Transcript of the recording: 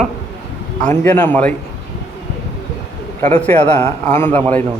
அஞ்சனமலை, கடைசியாக தான் ஆனந்தமலைன்னு.